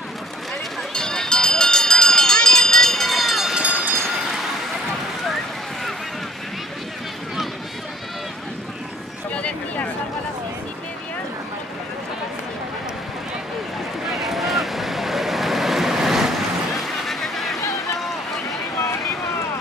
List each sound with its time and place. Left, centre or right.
0.9 s run: centre
4.2 s a sound: centre
9.3 s a sound: left
14.1 s vehicle: centre
16.7 s vehicle: centre
18.8 s boat: left